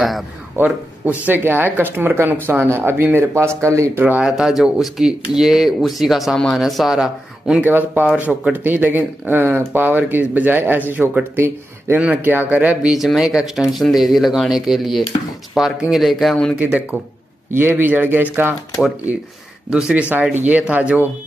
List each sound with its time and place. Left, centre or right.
0.6 s speech: right
4.2 s speech: centre
7.6 s speech: right
11.0 s speech: right
11.3 s speech: right
12.8 s speech: centre
16.5 s speech: right
17.6 s speech: right
19.7 s speech: centre